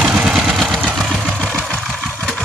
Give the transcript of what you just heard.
(no speech)